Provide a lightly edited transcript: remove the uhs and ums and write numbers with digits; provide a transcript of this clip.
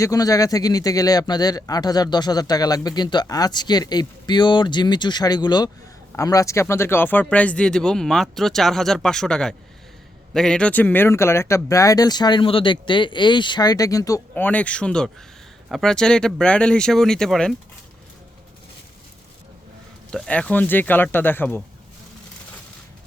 যে কোনো জায়গা থেকে নিতে গেলে আপনাদের 8,000 10,000 টাকা লাগবে, কিন্তু আজকের এই পিওর জিম্মিচু শাড়িগুলো আমরা আজকে আপনাদেরকে অফার প্রাইস দিয়ে দিব মাত্র 4,500 টাকায়। দেখেন, এটা হচ্ছে মেরুন কালার, একটা ব্রাইডাল শাড়ির মতো দেখতে। এই শাড়িটা কিন্তু অনেক সুন্দর, আপনারা চাইলে এটা ব্রাইডাল হিসেবেও নিতে পারেন। তো এখন যে কালারটা দেখাবো,